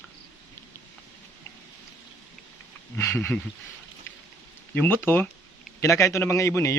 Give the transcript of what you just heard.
Yung buto, kinakain ito ng mga ibon eh.